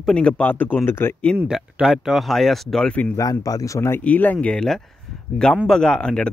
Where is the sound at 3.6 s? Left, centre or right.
Left.